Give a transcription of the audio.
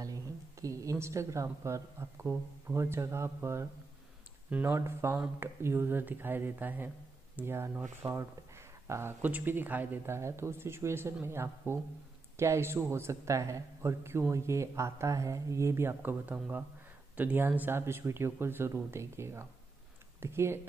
वाले हैं कि इंस्टाग्राम पर आपको बहुत जगह पर not found user दिखाई देता है या not found कुछ भी दिखाई देता है, तो उस सिचुएशन में आपको क्या इशू हो सकता है और क्यों ये आता है ये भी आपको बताऊंगा। तो ध्यान से आप इस वीडियो को ज़रूर देखिएगा। देखिए,